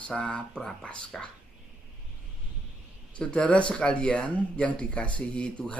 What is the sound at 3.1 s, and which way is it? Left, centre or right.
Speech, left.